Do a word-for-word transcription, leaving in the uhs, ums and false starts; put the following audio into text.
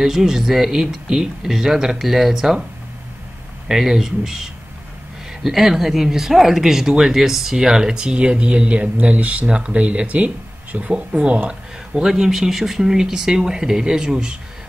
جوج زائد i جذر ثلاثة على جوج. الآن غادي نمشي على ديك الجدول ديال الصيغ الاعتيادية اللي عندنا اللي شفنا قبيلتي، شوفوا voilà، وغادي نمشي نشوف شنو اللي كيساوي واحد على جوج.